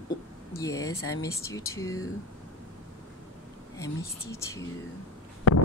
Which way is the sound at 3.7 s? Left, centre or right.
Centre.